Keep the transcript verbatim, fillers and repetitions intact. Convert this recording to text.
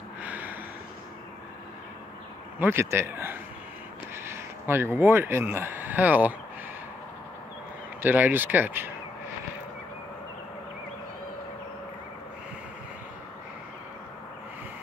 Look at that. Like, what in the hell did I just catch?